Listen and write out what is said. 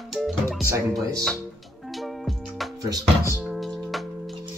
Second place. First place.